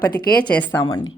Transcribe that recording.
గణపతికే చేస్తామండి.